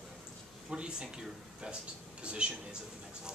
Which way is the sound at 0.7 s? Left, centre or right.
Centre.